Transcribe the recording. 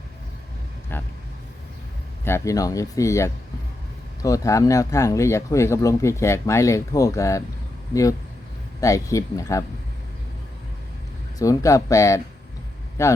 ครับ ถ้าพี่น้อง FC อยาก โทรถามแนวทางหรืออยากคุยกับหลวงพี่แขกหมายเลขโทรกับอยู่ ใต้คลิปนะครับ 098